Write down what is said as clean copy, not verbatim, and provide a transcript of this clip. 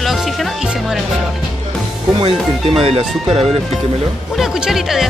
El oxígeno y se muere la flor. ¿Cómo es el tema del azúcar? A ver, explíquemelo. Una cucharita de